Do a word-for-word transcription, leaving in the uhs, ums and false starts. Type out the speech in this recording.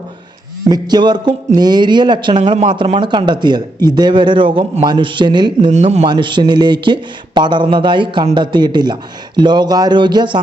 മിക്കവർക്കും നേരിയ ലക്ഷണങ്ങൾ മാത്രമാണ് കണ്ടെത്തിയത്. ഇതേവരെ രോഗം മനുഷ്യനിൽ നിന്നും മനുഷ്യനിലേക്ക് പടർന്നതായി കണ്ടെത്തിയിട്ടില്ല. ലോകാരോഗ്യ.